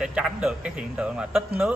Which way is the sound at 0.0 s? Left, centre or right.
Centre.